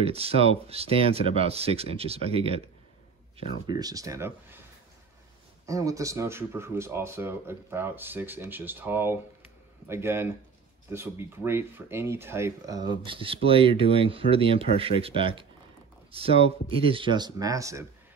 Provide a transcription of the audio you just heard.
Itself stands at about 6 inches. If I could get General Veers to stand up. And with the Snowtrooper, who is also about 6 inches tall. Again, this will be great for any type of display you're doing for The Empire Strikes Back itself. It is just massive.